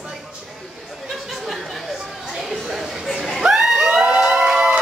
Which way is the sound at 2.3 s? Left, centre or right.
Centre.